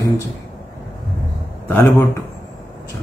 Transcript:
తాలిబొట్టు.